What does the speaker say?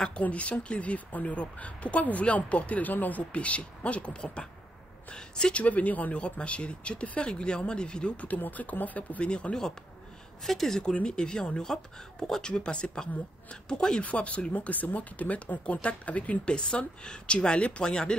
À condition qu'ils vivent en Europe. Pourquoi vous voulez emporter les gens dans vos péchés? Moi, je ne comprends pas. Si tu veux venir en Europe, ma chérie, je te fais régulièrement des vidéos pour te montrer comment faire pour venir en Europe. Fais tes économies et viens en Europe. Pourquoi tu veux passer par moi? Pourquoi il faut absolument que c'est moi qui te mette en contact avec une personne? Tu vas aller poignarder.